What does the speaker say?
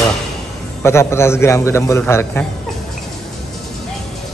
50-50 ग्राम के डंबल उठा रखे हैं।